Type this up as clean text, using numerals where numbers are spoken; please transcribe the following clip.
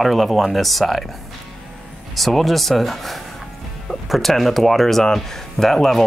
Water level on this side. So we'll just pretend that the water is on that level.